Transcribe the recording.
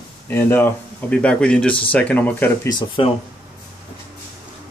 And I'll be back with you in just a second. I'm going to cut a piece of film.